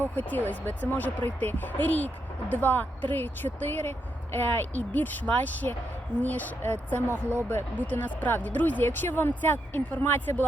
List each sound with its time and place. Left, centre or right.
0.2 s speech: left